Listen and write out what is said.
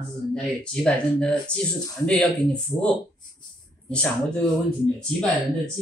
是人家有几百人的技术团队要给你服务，你想过这个问题没有？几百人的技。